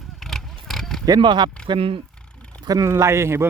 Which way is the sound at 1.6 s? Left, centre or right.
Left.